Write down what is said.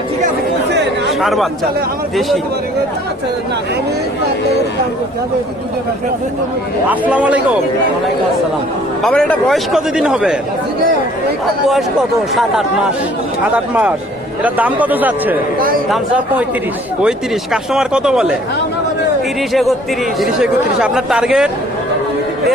ষাঁড় বাচ্চা, দেশি। আসসালামু আলাইকুম। ওয়ালাইকুম আসসালাম। বাবার, এটা বয়স কতদিন হবে? বয়স কত, 7-8 মাস। 7-8 মাস। এটা দাম কত যাচ্ছে? দাম স্যার 35। 35। কাস্টমার কত বলে? 30, 31। 30, 31। আপনার টার্গেট?